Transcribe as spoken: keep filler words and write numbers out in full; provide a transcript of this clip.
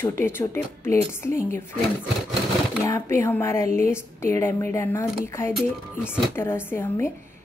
छोटे छोटे प्लेट्स लेंगे। फ्रेंड्स, यहाँ पे हमारा लेस टेढ़ा मेढ़ा ना दिखाई दे, इसी तरह से हमें।